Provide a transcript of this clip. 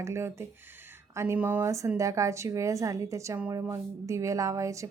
लागले होते आणि मग संध्याकाळची वेळ झाली, त्याच्यामुळे मग दिवे लावायचे.